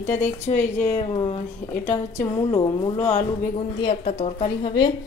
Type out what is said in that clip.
এটা দেখছো, এই যে এটা হচ্ছে মূলো, মূলো আলু বেগুন দিয়ে একটা তরকারি হবে।